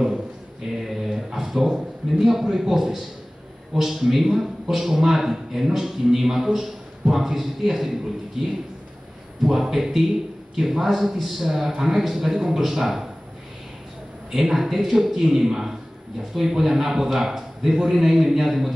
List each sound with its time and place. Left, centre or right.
0.8 s a sound: centre
2.4 s a man's voice: centre
2.7 s a man's voice: centre
14.3 s a man's voice: centre